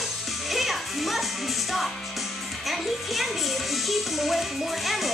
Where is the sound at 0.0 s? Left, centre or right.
Centre.